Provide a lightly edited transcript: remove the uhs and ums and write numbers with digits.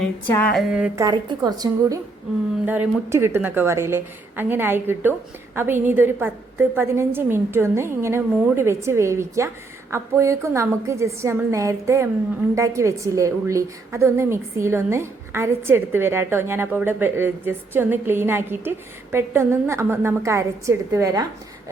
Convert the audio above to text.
കറിക്ക് കുറച്ചും കൂടി എന്താ പറയുക, മുറ്റ് കിട്ടുന്നൊക്കെ പറയില്ലേ, അങ്ങനെ ആയി കിട്ടും. അപ്പോൾ ഇനി ഇതൊരു 10-15 മിനിറ്റ് ഒന്ന് ഇങ്ങനെ മൂടി വെച്ച് വേവിക്കുക. അപ്പോഴേക്കും നമുക്ക് ജസ്റ്റ് നമ്മൾ നേരത്തെ ഉണ്ടാക്കി വെച്ചില്ലേ ഉള്ളി, അതൊന്ന് മിക്സിയിലൊന്ന് അരച്ചെടുത്ത് വരാം കേട്ടോ. ഞാനപ്പോൾ ഇവിടെ ജസ്റ്റ് ഒന്ന് ക്ലീൻ ആക്കിയിട്ട് പെട്ടെന്നൊന്ന് നമുക്ക് അരച്ചെടുത്ത് വരാം.